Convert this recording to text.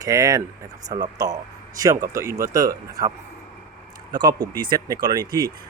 CAN นะครับสำหรับต่อเชื่อมกับตัวอินเวอร์เตอร์นะครับ แล้วก็ปุ่ม reset ในกรณีที่